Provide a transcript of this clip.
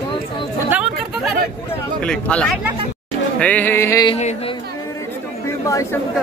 मुद्दामून करतो का रे? क्लिक आला. हे हे हे हे.